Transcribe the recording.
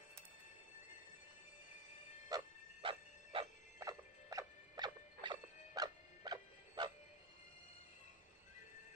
(no speech)